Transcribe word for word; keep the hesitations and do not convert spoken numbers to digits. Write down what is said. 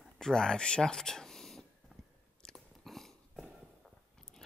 Drive shaft.